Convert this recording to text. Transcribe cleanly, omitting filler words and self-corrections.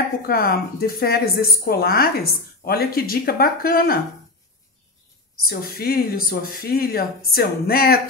Época de férias escolares, olha que dica bacana. Seu filho, sua filha, seu neto,